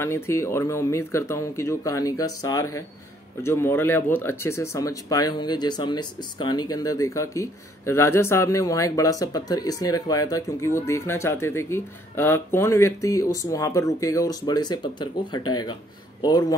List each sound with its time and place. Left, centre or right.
0.0 s speech: centre